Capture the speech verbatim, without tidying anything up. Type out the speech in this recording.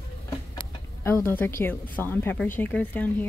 Oh, those are cute. Salt and pepper shakers down here.